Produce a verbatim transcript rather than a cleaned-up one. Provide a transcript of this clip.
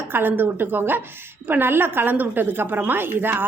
கலந்து விட்டுக்கோங்க. இப்போ நல்லா கலந்து விட்டதுக்கப்புறமா இதை.